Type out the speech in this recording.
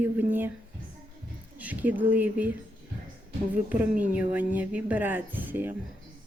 Шкідливі випромінювання, вібрації.